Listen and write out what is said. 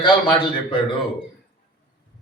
రకాల మాటలు చెప్పాడు.